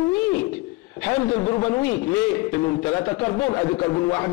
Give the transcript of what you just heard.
حمض البروبانويك ليه؟ لأنهم 3 كربون، ادي كربون 1.